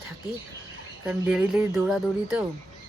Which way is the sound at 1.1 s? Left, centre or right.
Centre.